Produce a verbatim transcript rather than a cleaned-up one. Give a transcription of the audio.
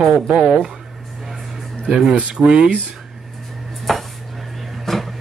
Whole bowl. Then I'm going to squeeze.